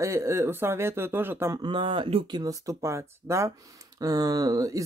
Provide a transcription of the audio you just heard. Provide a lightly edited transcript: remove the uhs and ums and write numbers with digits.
Советую тоже там на люки наступать, да.